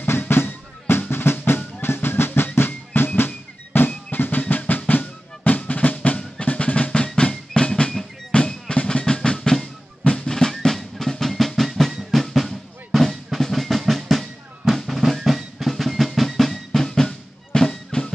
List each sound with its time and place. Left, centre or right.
0.0 s music: left
1.1 s drum: left
10.3 s drum: centre